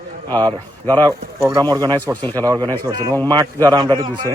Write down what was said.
আর যারা programme organise করছইন, খেলা organise করছইন এবং মাঠ যারা আমরারে দিছইন।